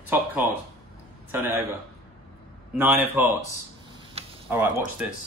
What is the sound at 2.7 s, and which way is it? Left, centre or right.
Speech, centre.